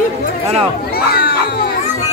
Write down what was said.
Ano?